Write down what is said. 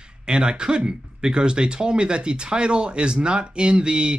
And I couldn't because they told me that the title is not in the